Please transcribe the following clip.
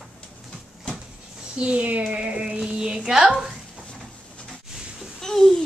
Here you go.